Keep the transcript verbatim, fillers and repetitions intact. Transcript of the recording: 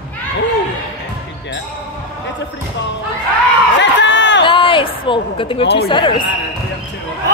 Ooh, okay, good get. It's a free ball. Set out! Nice. Well, good thing we have two Oh, yeah. setters. We have two.